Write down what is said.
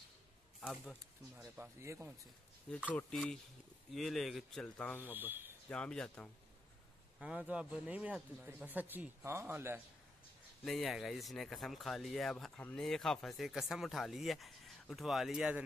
अब तुम्हारे पास ये कौन से? ये छोटी, ये लेके चलता हूँ अब जहाँ भी जाता हूँ। हाँ, तो अब नहीं भी आती तेरे पास सच्ची? हाँ, ले। नहीं आएगा, इसने कसम खा ली है। अब हमने एक हाफा से कसम उठा ली है, उठवा लिया है।